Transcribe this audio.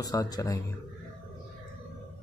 साथ चलाएंगे।